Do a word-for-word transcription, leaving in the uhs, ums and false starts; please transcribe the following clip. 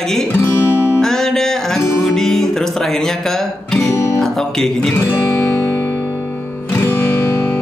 Lagi ada aku di, terus terakhirnya ke G atau G gini boleh.